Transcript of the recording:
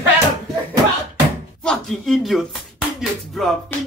Fucking idiots. Idiots, bro.